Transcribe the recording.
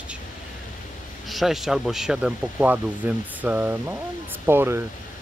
6 albo 7 pokładów, więc no, spory.